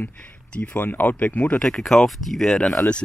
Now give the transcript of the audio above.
Die von Outback Motortech gekauft, die wir dann alles